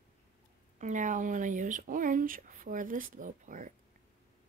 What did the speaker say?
Now I'm going to use orange for this little part.